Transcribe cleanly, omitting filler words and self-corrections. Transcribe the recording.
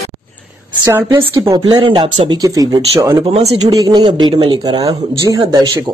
Star plus की popular and आप सभी के फेवरेट शो अनुपमा से जुड़ी एक नई अपडेट मैं लेकर आया हूं। जी हां दर्शकों,